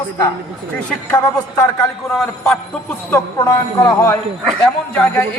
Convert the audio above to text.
সেই শিক্ষা ব্যবস্থার কারিকুলামের পাঠ্যপুস্তক প্রণয়ন করা হয় এমন জায়গায়।